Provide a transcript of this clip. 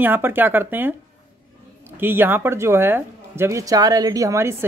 यहाँ पर क्या करते हैं कि यहाँ पर जो है जब ये 4 LED हमारी।